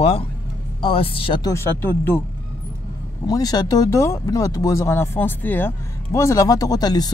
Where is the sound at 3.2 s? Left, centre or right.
Centre.